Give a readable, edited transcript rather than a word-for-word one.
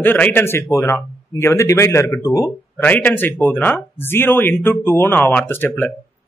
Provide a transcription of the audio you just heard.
வந்து right hand side போகுதுன்னா, இங்க வந்து டிவைட்ல இருக்கு 2, right hand side போகுதுன்னா 0 இன்டூ 2ன்னு ஆகும் அடுத்த ஸ்டெப்ல.